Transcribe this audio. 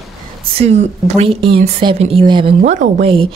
to bring in 7-Eleven. What a way.